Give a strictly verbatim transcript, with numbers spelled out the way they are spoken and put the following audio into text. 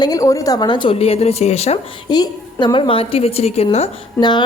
അല്ലെങ്കിൽ ഒരു തവണ ചൊല്ലിയതിനു ശേഷം ഈ നമ്മൾ മാറ്റി വെച്ചിരിക്കുന്ന.